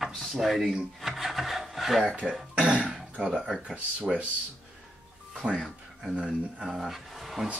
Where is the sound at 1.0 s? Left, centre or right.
Centre.